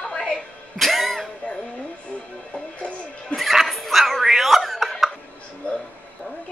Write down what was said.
You know what that means? That's so real. Some love.